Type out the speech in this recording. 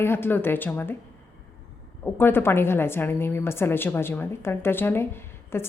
घातलं होतं याच्यामध्ये. उकळतं पाणी घालायचं आणि नेहमी मसाल्याच्या भाजीमध्ये, कारण त्याच्याने त्याचं.